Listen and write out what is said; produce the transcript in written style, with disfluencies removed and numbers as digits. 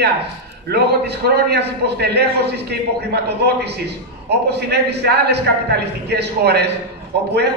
Λόγω της χρόνιας υποστελέχωσης και υποχρηματοδότησης, όπως συνέβη σε άλλες καπιταλιστικές χώρες, όπου